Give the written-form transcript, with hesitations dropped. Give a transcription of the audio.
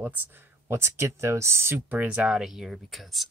Let's get those supers out of here because